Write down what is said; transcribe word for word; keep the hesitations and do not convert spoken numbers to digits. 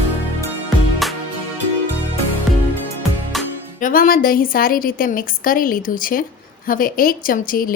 રવામાં દહીં સારી રીતે મિક્સ કરી લીધું છે. હવે એક ચમચી.